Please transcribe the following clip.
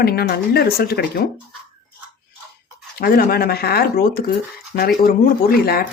பண்ணிங்கன்னா நல்ல ரிசல்ட் கிடைக்கும். அது இல்லாமல் நம்ம ஹேர் க்ரோத்துக்கு நிறைய ஒரு 3 பொருள் இதில் ஆட்.